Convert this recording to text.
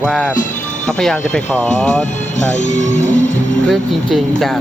ว่าเขาพยายามจะไปขอ ไอ้ เครื่องจริง ๆ จาก